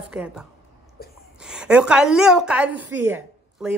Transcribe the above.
كذا يوقع اللي وقع الفيع.